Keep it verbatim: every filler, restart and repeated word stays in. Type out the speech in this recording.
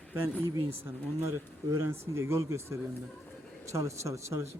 Ben iyi bir insanım. Onları öğrensin diye yol gösteriyorum ben. Çalış çalış çalış.